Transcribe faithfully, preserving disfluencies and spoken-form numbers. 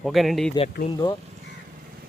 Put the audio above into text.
ఓకేనండి, ఇది ఎట్లుందో.